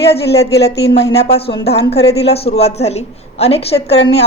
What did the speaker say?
गोंदिया जिल्ह्यात गेल्या 3 महिन्यापासून धान खरेदीला सुरुवात झाली. अनेक शेतकऱ्यांनी.